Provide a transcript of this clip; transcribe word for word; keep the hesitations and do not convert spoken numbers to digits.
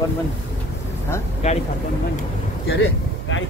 गाडी फर्काउनु पनि। के अरे? गाडी।